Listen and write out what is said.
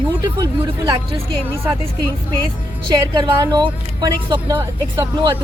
Beautiful, beautiful actress કે એમની સાથે screen space share કરવાનો પણ એક સપનું હતું.